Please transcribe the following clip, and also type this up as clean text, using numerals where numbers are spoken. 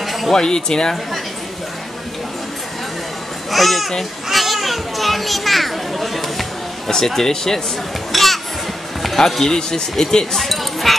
What are you eating now? What are you eating? I'm eating jelly now. Is it delicious? Yes. How delicious it is?